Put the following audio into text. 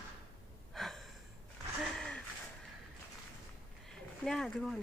เนี่ยค่ะทุกคน